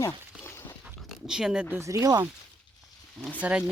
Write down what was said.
Ще не дозріла. Середньо.